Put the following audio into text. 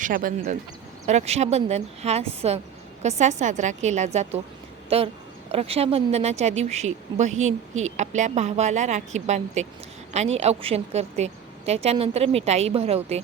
रक्षाबंधन. रक्षाबंधन हा सण कसा साजरा केला जातो? तर रक्षाबंधनाच्या दिवशी बहीण ही आपल्या भावाला राखी बांधते आणि औक्षण करते, त्याच्यानंतर मिठाई भरवते.